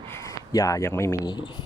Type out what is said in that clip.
หญ้ายังไม่มี